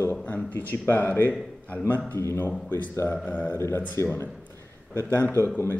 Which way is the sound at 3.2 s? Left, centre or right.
Left.